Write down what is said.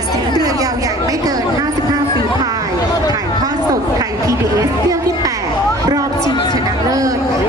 เรือยาวใหญ่ไม่เกิน 55 ฝีพาย ถ่ายทอดสดไทย PBS เที่ยวที่ 8 รอบชิงชนะเลิศ